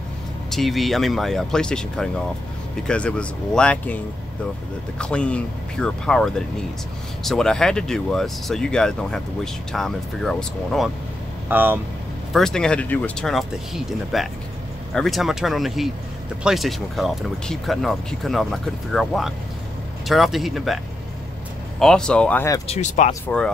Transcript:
TV, I mean my PlayStation cutting off, because it was lacking the clean, pure power that it needs. So what I had to do was, so you guys don't have to waste your time and figure out what's going on, first thing I had to do was turn off the heat in the back. Every time I turned on the heat, the PlayStation would cut off, and it would keep cutting off and keep cutting off, and I couldn't figure out why. Turn off the heat in the back. Also, I have two spots for